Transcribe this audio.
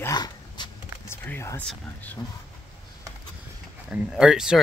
Yeah, it's pretty awesome actually. And or sorry.